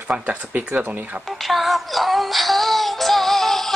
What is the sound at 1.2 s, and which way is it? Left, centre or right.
Music, centre.